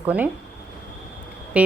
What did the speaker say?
కొని.